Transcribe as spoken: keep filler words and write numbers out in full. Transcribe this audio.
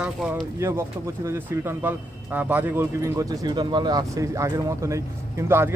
ইয়ে বক্তব্য ছিল যে শিল্টন পাল বাজে গোলকিপিং করছে, শিল্টন পাল আর সেই আগের মতো নেই, কিন্তু আজকে।